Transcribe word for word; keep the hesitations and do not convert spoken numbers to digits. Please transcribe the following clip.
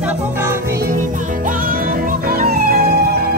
(no speech)